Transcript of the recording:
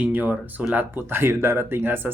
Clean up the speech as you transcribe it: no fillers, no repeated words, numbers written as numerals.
Senior. So lahat po tayo darating as a